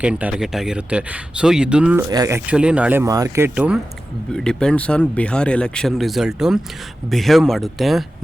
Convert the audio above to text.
Target ಆಗಿರುತ್ತೆ. So ಇದನ್ನು actually ನಾಳೆ market depends on Bihar election result behave ಮಾಡುತ್ತೆ.